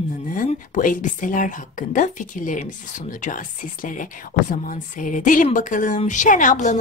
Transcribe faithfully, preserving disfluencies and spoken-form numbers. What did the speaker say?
Bu elbiseler hakkında fikirlerimizi sunacağız sizlere. O zaman seyredelim bakalım Şen ablanın.